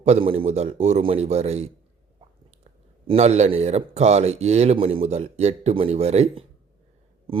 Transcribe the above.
30 மணி முதல் 1 மணி வரை. நல்ல நேரம் காலை 7 மணி முதல் 8 மணி வரை.